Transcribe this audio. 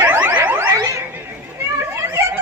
अशी का करून राहिली? मी अशीच येतो.